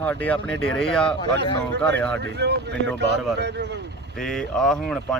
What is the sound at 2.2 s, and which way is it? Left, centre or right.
Speech, right.